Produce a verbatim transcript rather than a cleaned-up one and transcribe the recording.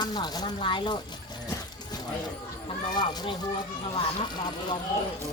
น้ำหน่อยก็น้ำลายโลด มันบอกว่าบ่ได้หัวคือเขาว่าเนาะบ่บ่บ่ได้.